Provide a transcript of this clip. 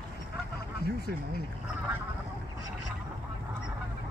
뉴스에 나오니까.